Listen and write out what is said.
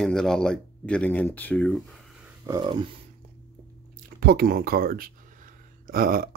That I like getting into Pokemon cards.